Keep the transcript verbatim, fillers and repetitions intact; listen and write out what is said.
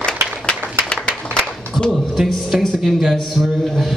Cool. Thanks, thanks again, guys. We're.